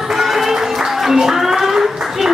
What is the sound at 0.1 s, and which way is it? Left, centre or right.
Music, centre.